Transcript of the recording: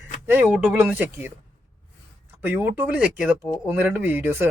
ഞാൻ യൂട്യൂബിലൊന്ന് ചെക്ക് ചെയ്തു. അപ്പോൾ യൂട്യൂബിൽ ചെക്ക് ചെയ്തപ്പോൾ ഒന്ന് രണ്ട് വീഡിയോസ്.